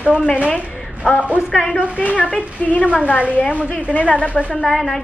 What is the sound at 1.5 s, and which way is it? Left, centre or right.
A woman's voice, left.